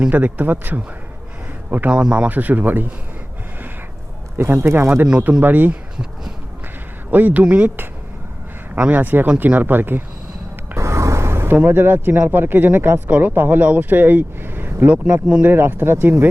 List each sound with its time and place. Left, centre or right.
0.1 s speech: right
1.9 s speech: centre
4.4 s speech: right
7.1 s speech: right
8.7 s speech: right
10.8 s a sound: right
11.5 s speech: right